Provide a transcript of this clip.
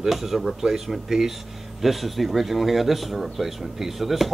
This is a replacement piece. This is the original here. This is a replacement piece. So this